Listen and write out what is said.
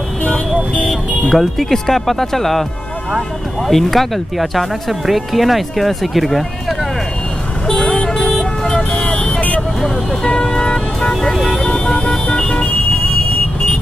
गलती किसका है पता चला? इनका गलती, अचानक से ब्रेक किए ना, इसके वजह से गिर गया।